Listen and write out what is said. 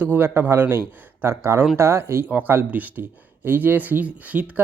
খুব একটা ভালো নেই। তার কারণটা এই অকাল বৃষ্টি। এই যে শীতকাল।